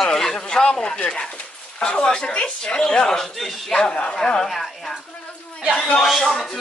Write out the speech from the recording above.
Dat is een verzamelobject. Zoals het is, hè? Ja, zoals het is. Ja.